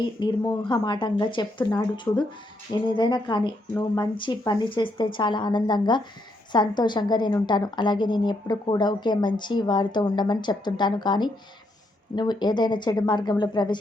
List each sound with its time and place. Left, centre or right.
0.0 s a woman's voice: centre